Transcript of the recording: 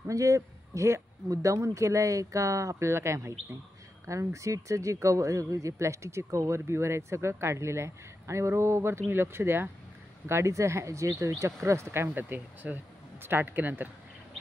म्हणजे हे मुद्दामून केलं आहे का आपल्याला काय माहीत नाही, कारण सीटचं जे कवर, जे प्लॅस्टिकचे कवर बिवर आहेत सगळं काढलेलं आहे. आणि बरोबर तुम्ही लक्ष द्या, गाडीचं जे चक्र असतं, काय म्हणतात ते, असं स्टार्ट केल्यानंतर.